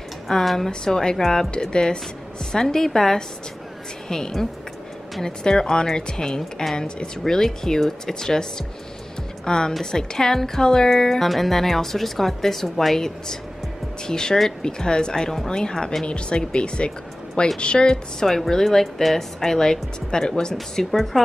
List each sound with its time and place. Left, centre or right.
0.3 s speech: centre
0.7 s speech: centre
1.7 s speech: centre
16.1 s speech: left
18.2 s speech: centre
20.7 s speech: centre